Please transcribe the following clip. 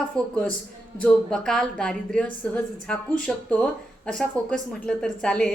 Focus जो बकाल दारिद्र्य सहज झाकू शकतो असा फोकस म्हटलं तर चालेल.